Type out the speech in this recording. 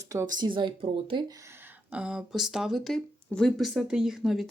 Всі за й проти поставити, виписати їх навіть.